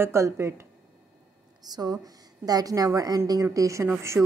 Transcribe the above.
Culprit. So that never ending rotation of shoes.